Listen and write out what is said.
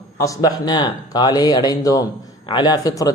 அஸ்பஹ்னா காலையை அடைந்தோம், அலா.